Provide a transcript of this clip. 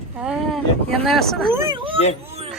Ha, yanına Gel.